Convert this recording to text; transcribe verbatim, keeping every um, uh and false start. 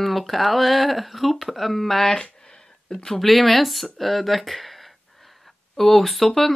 Een lokale groep, maar het probleem is uh, dat ik wou stoppen.